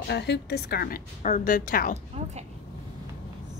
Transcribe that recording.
Hoop this garment, or the towel. Okay.